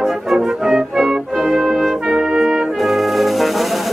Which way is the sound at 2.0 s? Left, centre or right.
Centre.